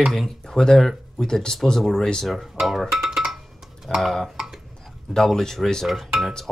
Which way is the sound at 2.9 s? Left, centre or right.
Centre.